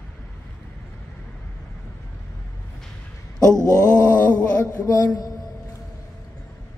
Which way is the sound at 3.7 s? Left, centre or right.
Centre.